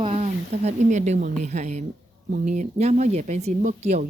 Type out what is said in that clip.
แต่พัดอีแม่ดึงหม้องนี้ให้ หม้องนี้ยามเฮาเหยียดไปจั่งซี้มันบ่เกี่ยว